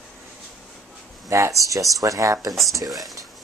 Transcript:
That's just what happens to it.